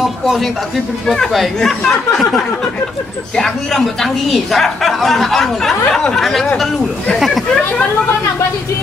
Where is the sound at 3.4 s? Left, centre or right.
Centre.